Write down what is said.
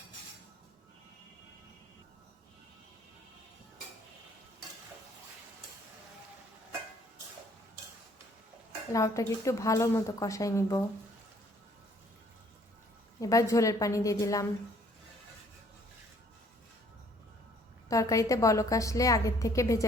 লাউটাকে একটু ভালো মতো কষাই নিব। এবার ঝোলের পানি দিয়ে দিলাম। তরকারিতে বলক আসলে আগের থেকে ভেজে